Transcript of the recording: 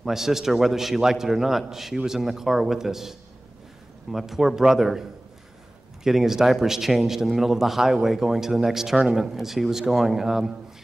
My sister, whether she liked it or not, she was in the car with us. My poor brother getting his diapers changed in the middle of the highway going to the next tournament as he was going.